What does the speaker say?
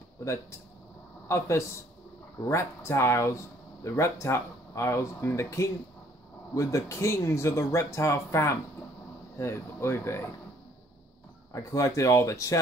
With the toughest reptiles, the reptiles, and the king, with the kings of the reptile family. Oy vey. I collected all the chests.